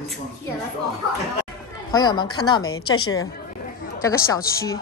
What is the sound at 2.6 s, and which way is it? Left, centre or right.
Speech, left.